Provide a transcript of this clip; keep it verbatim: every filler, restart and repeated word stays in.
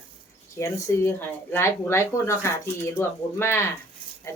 เขียนชื่อให้หลายผู้หลายคนเนาะค่ะ ที่ร่วมบุญมา